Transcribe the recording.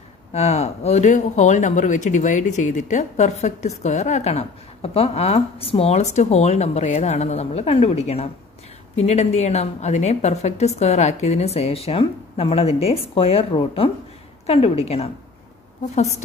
ഒരു whole number വെച്ച് divide ചെയ്തിട്ട് പെർഫെക്റ്റ് സ്ക്വയർ ആക്കണം. അപ്പോൾ ആ smallest whole number ഏതാണെന്ന് നമ്മൾ കണ്ടുപിടിക്കണം. പിന്നീട് എന്ത് ചെയ്യണം? അതിനെ പെർഫെക്റ്റ് സ്ക്വയർ ആക്കിയതിന് ശേഷം നമ്മളതിന്റെ സ്ക്വയർ റൂട്ടും കണ്ടുപിടിക്കണം. അപ്പോൾ ഫസ്റ്റ്